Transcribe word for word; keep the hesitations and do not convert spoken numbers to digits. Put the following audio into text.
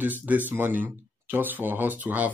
This, this morning just for us to have.